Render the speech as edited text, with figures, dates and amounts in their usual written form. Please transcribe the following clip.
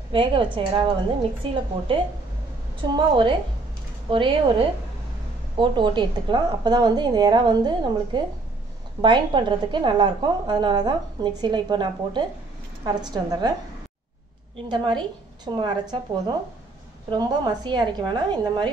வேக வச்ச எறாவை வந்து மிக்சியில் போட்டு சும்மா ஒரே ஒரு ஓட்டு ஓட்டி எடுத்துக்கலாம். அப்போ தான் வந்து இந்த எறா வந்து நம்மளுக்கு பைண்ட் பண்ணுறதுக்கு நல்லாயிருக்கும். அதனால தான் மிக்சியில் இப்போ நான் போட்டு அரைச்சிட்டு வந்துடுறேன். இந்த மாதிரி சும்மா அரைச்சா போதும், ரொம்ப மசியாக அரைக்க வேணாம். இந்த மாதிரி.